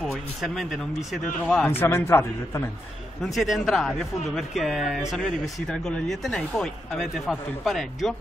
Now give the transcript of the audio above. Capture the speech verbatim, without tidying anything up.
Inizialmente non vi siete trovati. Non siamo entrati direttamente. Non siete entrati appunto perché sono arrivati questi tre gol degli Etnei, poi avete fatto il pareggio.